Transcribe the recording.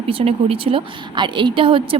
পিছনে ঘড়ি ছিল। আর এইটা হচ্ছে।